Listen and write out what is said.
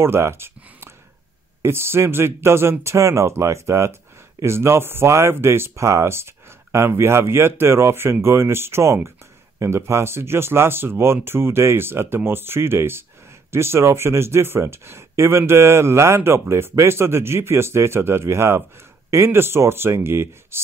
That. It seems it doesn't turn out like that. It's now 5 days past, and we have yet the eruption going strong. In the past, it just lasted 1-2 days, at the most 3 days. This eruption is different. Even the land uplift, based on the GPS data that we have in the Svartsengi,